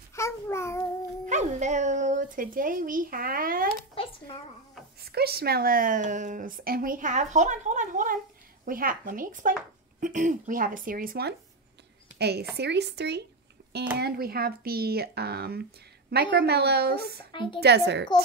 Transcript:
Hello. Hello. Today we have Squishmallows. Squishmallows. And we have, hold on. We have, let me explain. We have a series 1, a series 3, and we have the Micromallows Desert.